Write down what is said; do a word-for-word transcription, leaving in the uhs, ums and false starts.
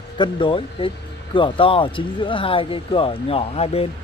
Cân đối cái cửa to ở chính giữa hai cái cửa nhỏ hai bên.